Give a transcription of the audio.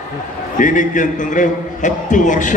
ಏನಕ್ಕೆ ಅಂತಂದ್ರೆ 10 ವರ್ಷ.